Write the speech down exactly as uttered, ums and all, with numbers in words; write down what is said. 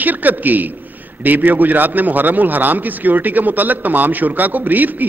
शिरकत की। D P O Gujarat ने मुहर्रम उल हराम की सिक्योरिटी के मुतल्लिक तमाम शुरका को ब्रीफ की।